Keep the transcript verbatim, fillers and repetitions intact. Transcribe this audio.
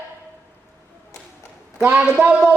कागदा.